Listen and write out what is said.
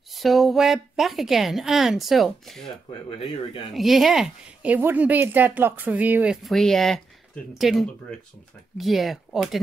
So we're back again, and so... Yeah, we're here again. Yeah, it wouldn't be a Deadlockz review if we didn't break something. Yeah, or didn't.